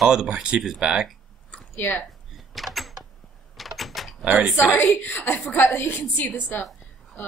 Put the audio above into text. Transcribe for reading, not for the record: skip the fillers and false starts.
Oh, the barkeep is back? Yeah. I already sorry, I forgot that you can see this stuff.